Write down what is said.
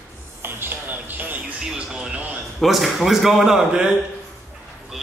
I'm chilling. You see what's going on. What's going on, gang?